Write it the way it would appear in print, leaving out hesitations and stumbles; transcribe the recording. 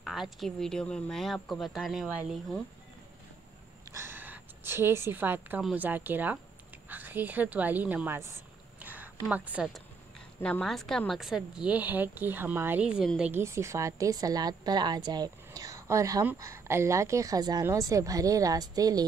आज की वीडियो में मैं आपको बताने वाली हूँ 6 सिफ़ात का मुज़ाकिरा, हकीकत वाली नमाज़। मकसद, नमाज का मकसद ये है कि हमारी ज़िंदगी सिफ़ात सलात पर आ जाए और हम अल्लाह के ख़ज़ानों से भरे रास्ते ले।